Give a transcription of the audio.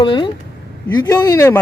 이번에는 유경인의.